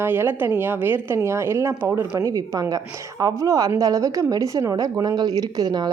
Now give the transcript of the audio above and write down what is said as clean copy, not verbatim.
இலை தனியாக, வேர் தனியாக எல்லாம் பவுடர் பண்ணி விற்பாங்க. அவ்வளோ அந்த அளவுக்கு மெடிசனோட குணங்கள் இருக்குதுனால.